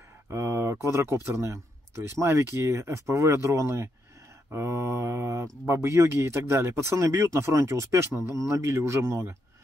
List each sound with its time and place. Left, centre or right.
0.3 s speech: right
8.1 s speech: right
8.5 s speech: right